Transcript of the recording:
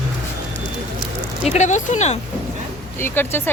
इकडे बसू ना, इकडच्या.